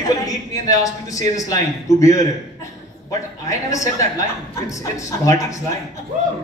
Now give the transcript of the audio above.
People meet me and they ask me to say this line, "Tu beer hai." But I never said that line. It's Bhati's line.